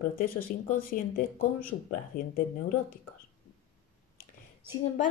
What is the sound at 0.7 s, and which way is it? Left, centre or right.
Speech, left.